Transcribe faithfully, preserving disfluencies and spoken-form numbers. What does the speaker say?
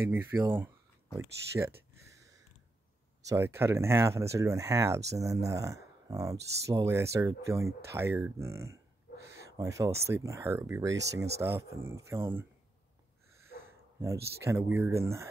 Made me feel like shit. So I cut it in half and I started doing halves, and then uh, uh, just slowly I started feeling tired, and when I fell asleep, my heart would be racing and stuff, and feeling, you know, just kind of weird in